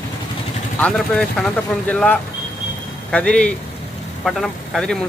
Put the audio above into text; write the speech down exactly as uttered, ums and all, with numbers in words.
ఆంధ్రప్రదేశ్ అనంతపురం జిల్లా కదిరి పట్టణం కదిరి.